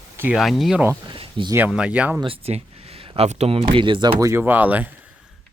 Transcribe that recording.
Kia Niro є в наявності. Автомобілі завоювали.